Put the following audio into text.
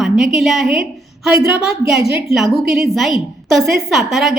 मान्य केल्या आहेत. हैदराबाद गॅजेट लागू केले जाईल, तसेच सातारा.